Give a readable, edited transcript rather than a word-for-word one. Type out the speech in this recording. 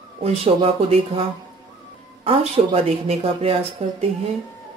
उन शोभा को देखा। आज शोभा देखने का प्रयास करते हैं।